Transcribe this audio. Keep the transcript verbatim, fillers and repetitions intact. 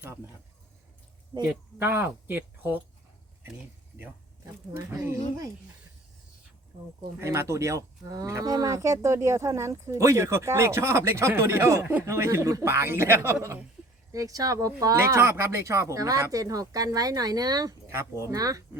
ชอบนะครับ เจ็ดเก้าเจ็ดหก อันนี้เดี๋ยว กลับหัวให้วงกลม ให้มาตัวเดียว อ๋อ นะครับ ให้มาแค่ตัวเดียวเท่านั้นคือ โอ้ย เจ็ดเก้า เลขชอบเลขชอบตัวเดียวเฮ้ยหลุดปากอีกแล้ว เลขชอบโอปอ เลขชอบครับเลขชอบผม แต่ว่า นะครับ เจ็ดหกกันไว้หน่อยนึง ครับผม เนาะ